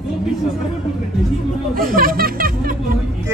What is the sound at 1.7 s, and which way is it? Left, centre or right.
Speech, right.